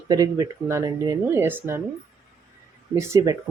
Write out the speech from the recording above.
పెరుగు పెట్టుకున్నానండి నేను, వేస్తున్నాను. మిక్సీ పెట్టుకున్నాను.